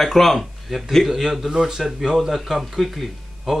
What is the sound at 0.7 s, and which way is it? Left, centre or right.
Speech, centre.